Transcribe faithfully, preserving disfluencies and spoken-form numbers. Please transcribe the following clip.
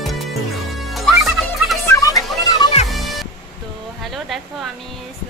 তো হ্যালো, দেখো আমি।